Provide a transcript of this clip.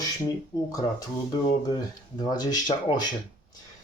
Mi ukradł, byłoby 28.